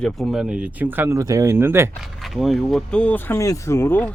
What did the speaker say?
이제 보면은 이제 짐칸으로 되어 있는데, 이것도 3인승으로.